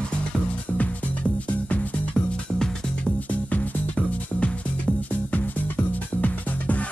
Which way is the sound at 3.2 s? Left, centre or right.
Left.